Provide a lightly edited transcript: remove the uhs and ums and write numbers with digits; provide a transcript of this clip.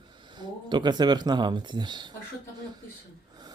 О, Только це верх ногами ти держиш. А що там написано?